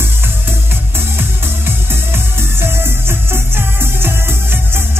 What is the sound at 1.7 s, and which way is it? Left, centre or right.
Music, right.